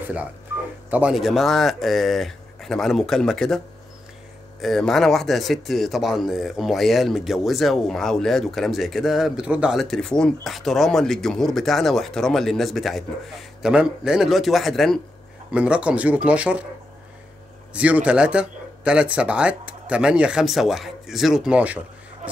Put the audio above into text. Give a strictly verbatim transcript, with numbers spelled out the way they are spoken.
في العالم. طبعا يا جماعة آه، إحنا معانا مكالمة كده، آه، معانا واحدة ست طبعا آه، ام عيال متجوزة ومعاها أولاد وكلام زي كده، بترد على التليفون احتراما للجمهور بتاعنا واحتراما للناس بتاعتنا. تمام؟ لأن دلوقتي واحد رن من رقم صفر اتناشر صفر تلاتة تلاتة سبعات تمانية خمسة واحد، صفر اتناشر.